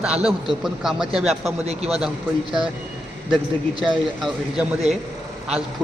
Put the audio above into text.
आलं होतं, पण कामाच्या व्यापामध्ये किंवा धावपळीच्या दगदगीच्या ह्याच्यामध्ये आज.